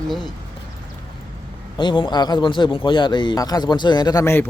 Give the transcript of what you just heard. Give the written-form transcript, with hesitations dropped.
เลย เอางี้ผมค่าสปอนเซอร์ผมขออนุญาตไอ้ค่าสปอนเซอร์ไงถ้าท่านไม่ให้ผม